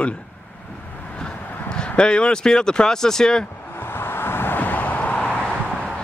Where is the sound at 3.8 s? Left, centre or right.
Left.